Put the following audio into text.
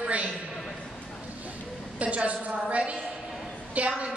Green. The judges are ready. Down in